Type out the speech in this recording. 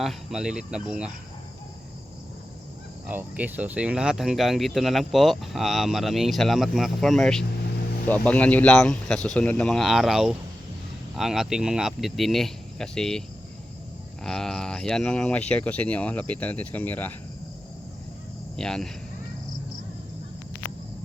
Malilit na bunga. Okay, so sa yung lahat, hanggang dito na lang po. Maraming salamat, mga ka-farmers. So abangan nyo lang sa susunod na mga araw ang ating mga update din eh. Kasi yan lang ang ma-share ko sa inyo. Oh. Lapitan natin sa camera. Yan.